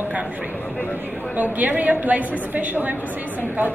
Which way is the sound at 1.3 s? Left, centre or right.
Right.